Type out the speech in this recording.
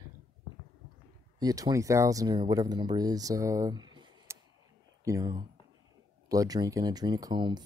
You get 20,000 or whatever the number is, you know, blood drink and adrenochrome.